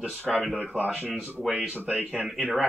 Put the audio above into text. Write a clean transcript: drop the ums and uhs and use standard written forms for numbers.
Describing to the Colossians ways that they can interact.